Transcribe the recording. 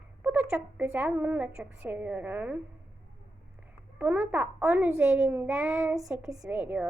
Bu da çok güzel. Bunu da çok seviyorum. Buna da 10 üzerinden 8 veriyorum.